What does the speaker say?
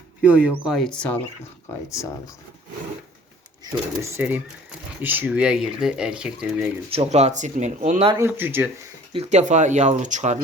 Yo yo, gayet sağlıklı. Gayet sağlıklı. Şöyle göstereyim. Dişi yuvaya girdi. Erkek de yuvaya girdi. Çok rahatsız etmeyelim. Onların ilk cücü. İlk defa yavru çıkardılar.